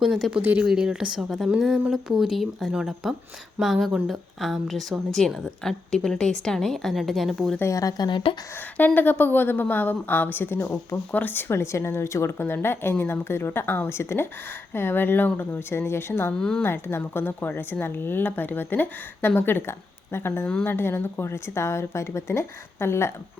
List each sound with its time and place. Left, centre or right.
0.0 s a woman's voice: centre
7.6 s speech: left
9.0 s a woman's voice: left
16.4 s speech: centre
16.6 s a woman's voice: left